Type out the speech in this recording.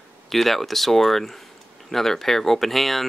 Do that with the sword. Another pair of open hands.